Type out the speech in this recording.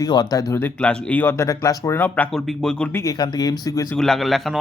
অধ্যায় ধরে ধরে ক্লাস, এই অধ্যায়টা ক্লাস করে নাও, প্রাকল্পিক বৈকল্পিক, এখান থেকে এমসিকিউ এসিকিউ লেখানো।